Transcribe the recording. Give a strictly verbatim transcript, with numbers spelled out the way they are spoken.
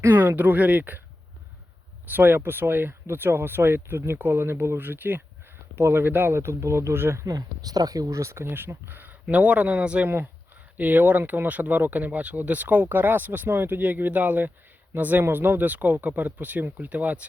Другий рік соя по сої. До цього сої тут ніколи не було в житті. Поле віддали, тут було дуже, ну, страх і ужас, звісно. Не оране на зиму. І оранки воно ще два роки не бачило. Дисковка раз весною тоді, як віддали. На зиму знов дисковка перед посівом, культивація.